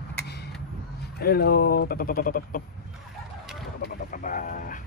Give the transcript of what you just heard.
Hello.